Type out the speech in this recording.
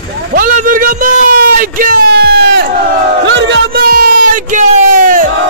बोलो दुर्गा माई के, दुर्गा माई के।